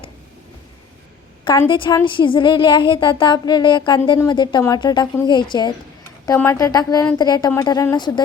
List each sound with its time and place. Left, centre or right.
1.5 s a woman's voice: centre